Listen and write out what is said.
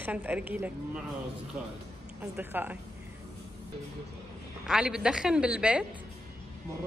دخنت ارجيلة؟ مع أصدقائي. أصدقائي. علي بتدخن بالبيت؟ مرات.